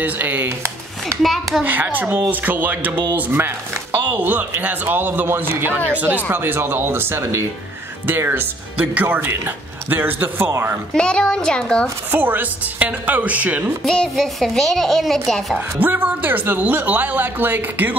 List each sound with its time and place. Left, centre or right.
0.0 s speech: right
1.2 s a woman's voice: centre
1.6 s speech: right
10.9 s a child's voice: centre
12.1 s speech: right
14.1 s a woman's voice: centre
15.5 s speech: right